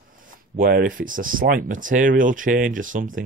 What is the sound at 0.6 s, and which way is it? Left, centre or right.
Speech, right.